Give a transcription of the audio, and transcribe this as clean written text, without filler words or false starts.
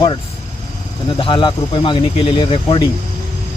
Records, त्यानं 10 लाख रुपये मागणी केलेले रेकॉर्डिंग.